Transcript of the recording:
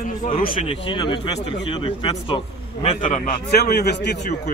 Rušenje 1200 ili 1500 metara na celu investiciju koju